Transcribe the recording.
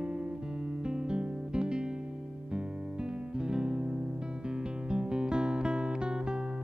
(no speech)